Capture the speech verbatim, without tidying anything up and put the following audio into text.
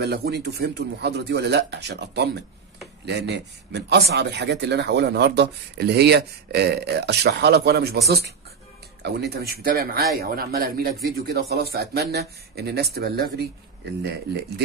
تبلغوني انتوا فهمتوا المحاضرة دي ولا لا عشان اطمن، لأن من أصعب الحاجات اللي أنا هقولها النهارده اللي هي آه، آه، اشرحها لك وأنا مش باصص لك، أو ان انت مش متابع معايا، أو أنا عمال ارمي لك فيديو كده وخلاص. فأتمنى ان الناس تبلغني ال- ال-.